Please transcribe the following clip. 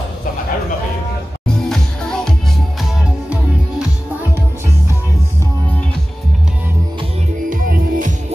So I'm like, I remember you.